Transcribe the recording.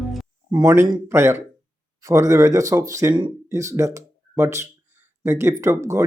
Morning prayer. For the wages of sin is death, but the gift of God.